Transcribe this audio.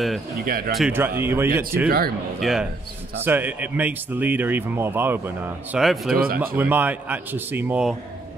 You get a Dragon Ball. Well, you get two Dragon Balls. Yeah. So it makes the leader even more valuable now. So hopefully we might actually see more.